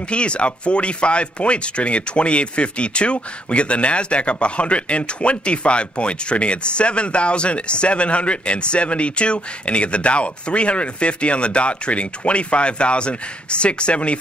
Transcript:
S&P's up 45 points, trading at 2852. We get the NASDAQ up 125 points, trading at 7,772. And you get the Dow up 350 on the dot, trading 25,675.